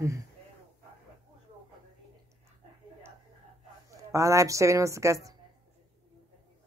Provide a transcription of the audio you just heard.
Hvala najlepše, vidimo se kasnije.